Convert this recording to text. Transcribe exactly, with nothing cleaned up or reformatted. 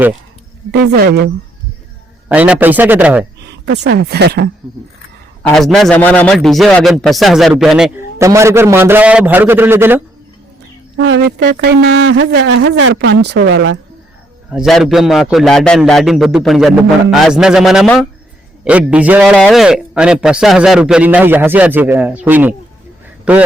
DJ જેવું. અને એના પૈસા કેટલા હોય? પચાસ હજાર. આજના જમાનામાં ડીજે વાગે ને પચાસ હજાર રૂપિયા, અને તમારે કોઈ માંદલા વાળો ભાડું કેટલું લીધેલો? હવે તે કઈ ના હજાર હજાર પાંચસો વાળા. હજાર રૂપિયામાં આખો લાડા ને લાડી ને બધું પણ જતું, પણ આજના જમાનામાં એક ડીજે વાળો આવે અને પચાસ હજાર રૂપિયા લઈને નાહી જાય. હાચી વાત છે ફૂઈની તો.